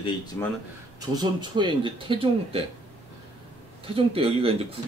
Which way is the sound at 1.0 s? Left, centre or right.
Centre.